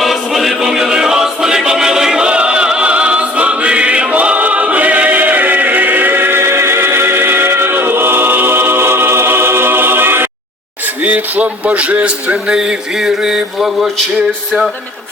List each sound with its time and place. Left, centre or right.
0.0 s music: centre; by 10.2 s right
11.0 s speech: right
12.0 s mantra: right